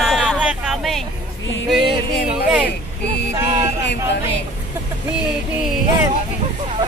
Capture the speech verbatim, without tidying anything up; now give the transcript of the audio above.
Sara kami. B B M. B B M kami. B B M.